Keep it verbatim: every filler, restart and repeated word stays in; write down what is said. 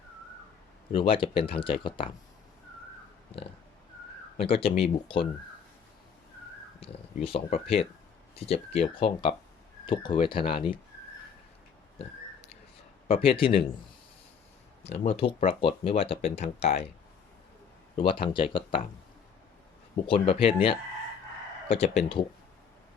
หรือว่าจะเป็นทางใจก็ตาม นะ มันก็จะมีบุคคล นะอยู่สองประเภทที่จะเกี่ยวข้องกับทุกขเวทนานี้ นะ ประเภทที่หนึ่ง นะเมื่อทุกข์ปรากฏไม่ว่าจะเป็นทางกาย หรือว่าทางใจก็ตาม บุคคลประเภทนี้ ก็จะเป็นทุกข์